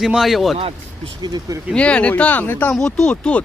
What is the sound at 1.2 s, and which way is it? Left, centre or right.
Speech, right.